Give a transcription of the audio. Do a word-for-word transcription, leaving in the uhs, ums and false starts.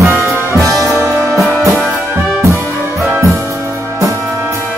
(no speech)